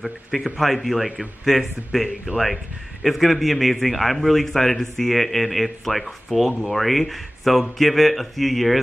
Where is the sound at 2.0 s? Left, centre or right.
Centre.